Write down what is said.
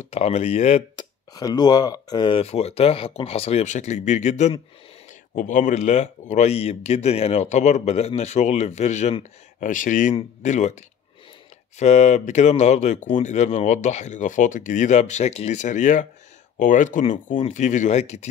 عمليات، خلوها في وقتها، هتكون حصرية بشكل كبير جدا، وبأمر الله قريب جدا، يعني يعتبر بدأنا شغل في version 20 دلوقتي. فبكده النهارده يكون قدرنا نوضح الإضافات الجديدة بشكل سريع، وأوعدكم إن يكون في فيديوهات كتير.